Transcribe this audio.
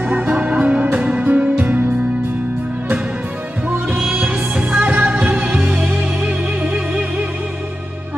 우리 사랑이.